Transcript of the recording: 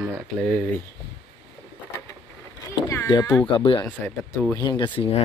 มากเลย เดี๋ยวปูกระเบื้องใส่ประตูแห้งกะสิงาม